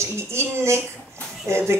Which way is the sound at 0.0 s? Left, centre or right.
Right.